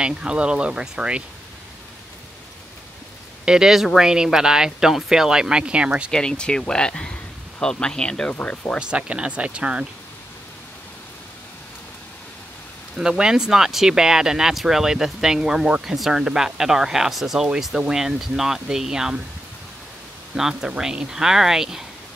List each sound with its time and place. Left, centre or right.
0.0 s speech: centre
3.4 s speech: centre
6.1 s speech: centre
8.7 s speech: centre
13.2 s speech: centre
20.3 s speech: centre